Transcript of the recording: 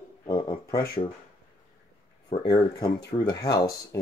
of pressure for air to come through the house.